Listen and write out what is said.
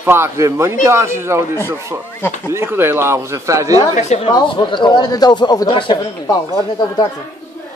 Vaak weer money darts en zo. Dus ik kon de hele avond en 5 Ja, Paul, we hadden het net over darten. Paul, we hadden het net over darten.